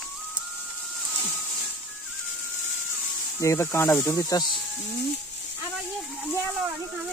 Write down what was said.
ये त कांडा भित्र चस। अब ये।